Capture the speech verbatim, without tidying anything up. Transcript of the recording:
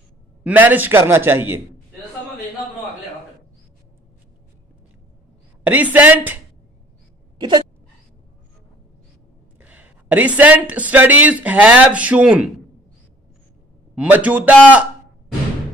Manage करना चाहिए। Recent Recent studies have shown, मौजूदा।